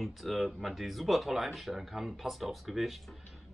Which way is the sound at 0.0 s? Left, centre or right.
Centre.